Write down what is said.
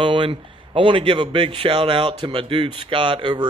Mowing. I want to give a big shout out to my dude Scott over